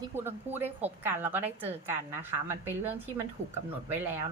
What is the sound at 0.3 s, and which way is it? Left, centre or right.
A woman's voice, centre.